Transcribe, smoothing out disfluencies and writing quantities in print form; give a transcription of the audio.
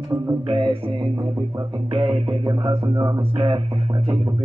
From the west and every fucking day, baby, I'm hustling on the Smith. I'm taking a